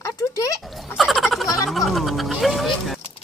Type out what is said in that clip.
Aduh, Dek, masa kita jualan kok? Ini, Dek.